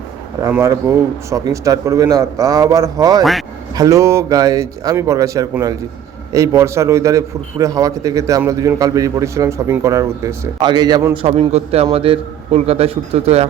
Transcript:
আর আমার বউ shopping start করবে না, তা আবার হয়? হ্যালো গাইজ, আমি বরগাছি আর কুণালজি। এই বর্ষার ওয়েদারে ফুরফুরে হাওয়া খেতে খেতে আমরা দুজন কাল বেরিয়ে পড়েছিলাম শপিং করার উদ্দেশ্যে। আগে যেমন শপিং করতে আমাদের কলকাতায় ছুটতে হতো,